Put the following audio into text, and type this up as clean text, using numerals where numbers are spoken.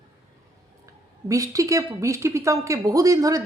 বৃষ্টি প্রীতমকে বহুদিন ধরে।